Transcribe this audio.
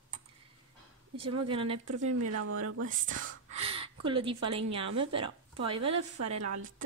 Diciamo che non è proprio il mio lavoro questo, quello di falegname, però poi vado a fare l'altro.